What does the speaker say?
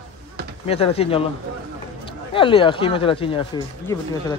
130 يلا. يلا يا أخي 130 يا أخي، جيب 130.